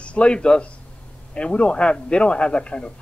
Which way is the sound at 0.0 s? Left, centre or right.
Centre.